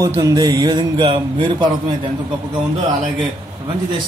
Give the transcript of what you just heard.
అవుతుంది. ఈ విధంగా మేరు పర్వతం అయితే ఎంత గొప్పగా ఉందో అలాగే ప్రపంచ దేశ.